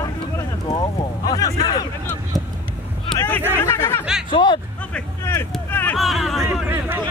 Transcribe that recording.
Shoot.